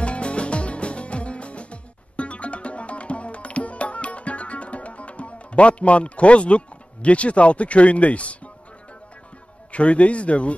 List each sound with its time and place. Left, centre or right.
0.0 s music: left
9.7 s speech: left